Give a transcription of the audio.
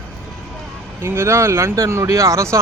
இங்கே தான் லண்டனுடைய.